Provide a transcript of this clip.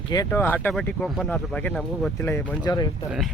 Gate automatic open, ಅದ್ರ ಬಗ್ಗೆ ನಮಗೂ ಗೊತ್ತಿಲ್ಲ, ಈ ಮಂಜಾರು ಹೇಳ್ತಾರೆ.